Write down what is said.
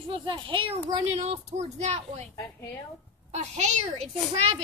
Was a hare running off towards that way. A hare? A hare. It's a rabbit.